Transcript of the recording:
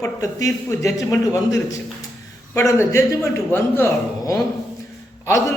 தீர்ப்பு ஜட்ஜ்மெண்ட் வந்துருச்சு. பட் அந்த ஜட்ஜ்மெண்ட் வந்தாலும் அதில்